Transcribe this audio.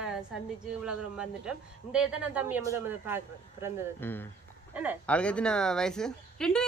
சந்திச்சு இவ்வளவு தூரம் வந்துட்டோம். இந்த இதை நான் தம்பியை முத முத பாக்குறேன் பிறந்தது. என்ன அவளுக்கு எத்தனை வயசு? 2.